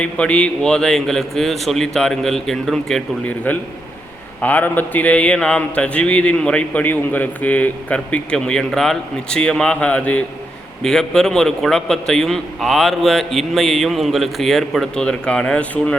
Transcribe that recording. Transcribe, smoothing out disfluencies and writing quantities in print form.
முறைப்படி ஓத எங்களுக்கு சொல்லித்தாருங்கள் என்றும் கேட்டுள்ளீர்கள். ஆரம்பத்திலேயே நாம் தஜ்வீதின் முறைப்படி உங்களுக்கு கற்பிக்க முயன்றால் நிச்சயமாக அது மிக பெரும் ஒரு குழப்பத்தையும் ஆர்வ இன்மையையும் உங்களுக்கு ஏற்படுத்துவதற்கான சூழ்நிலை.